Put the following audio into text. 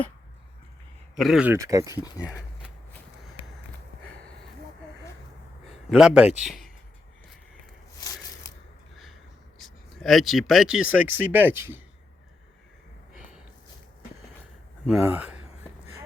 Różyczka kwitnie. Dla Beci. Eci peci, sexy beci. No.